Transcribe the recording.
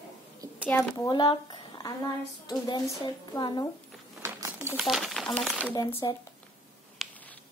এতিয়া ব'লক আমাৰ ষ্টুডেণ্ট ছেটটো আনো। এইটো চাওক আমাৰ ষ্টুডেণ্ট ছেট।